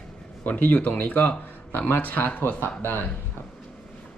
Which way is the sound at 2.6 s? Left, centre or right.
Left.